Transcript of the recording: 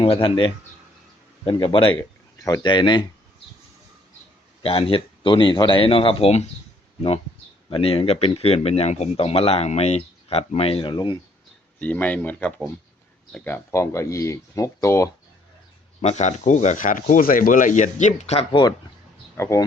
ว่าซั่นเด้ เพิ่นก็บ่ได้เข้าใจในการเฮ็ดตัวนี้เท่าใดเนาะครับผม เนาะ บัดนี้มันก็เป็นคลื่นเป็นหยัง ผมต้องมาล้างใหม่ ขัดใหม่ แล้วลงสีใหม่หมดครับผม แล้วก็พร้อมเก้าอี้หกตัว มาขัดคู่ก็ขัดคู่ใส่เบอร์ละเอียดยิบคักโพดครับผม